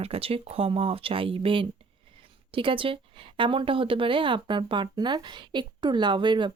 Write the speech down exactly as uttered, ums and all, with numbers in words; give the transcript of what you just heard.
কাছে ক্ষমা চাইবেন, ঠিক আছে? এমনটা হতে পারে আপনার পার্টনার একটু লাভের।